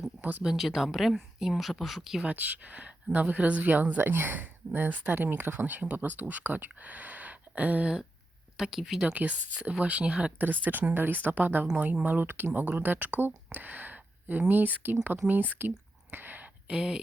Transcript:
Głos będzie dobry i muszę poszukiwać nowych rozwiązań. Stary mikrofon się po prostu uszkodził. Taki widok jest właśnie charakterystyczny dla listopada w moim malutkim ogródeczku miejskim, podmiejskim.